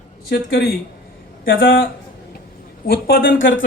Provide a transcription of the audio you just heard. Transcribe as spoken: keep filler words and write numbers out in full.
शेतकरी त्याचा उत्पादन खर्च.